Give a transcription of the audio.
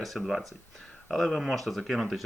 TRC20. Але ви можете закинути.